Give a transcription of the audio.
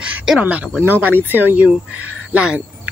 It don't matter what nobody tell you. Like,